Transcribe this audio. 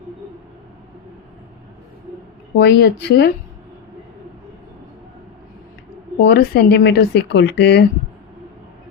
Y அச்சு 1 centimetre equal to.